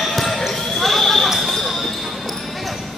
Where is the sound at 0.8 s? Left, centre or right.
Centre.